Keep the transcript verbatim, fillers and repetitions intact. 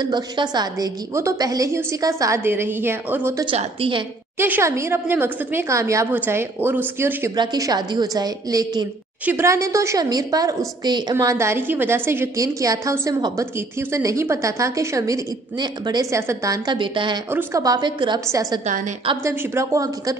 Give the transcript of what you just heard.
बख्श का साथ देगी। वो तो पहले ही उसी का साथ दे रही है और वो तो चाहती है कि शमीर अपने मकसद में कामयाब हो जाए और उसकी और शिबरा की शादी हो जाए। लेकिन शिबरा ने तो शमीर पर उसकी ईमानदारी की वजह से यकीन किया था, उससे मोहब्बत की थी। उसे नहीं पता था कि शमीर इतने बड़े सियासतदान का बेटा है और उसका बाप एक करप्ट सियासतदान है। अब जब शिबरा को हकीकत।